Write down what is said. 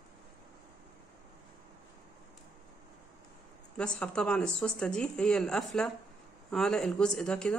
بسحب طبعا السوستة دي هي القافلة على الجزء ده كده.